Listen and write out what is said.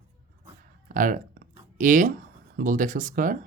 আর এ বলতে x square.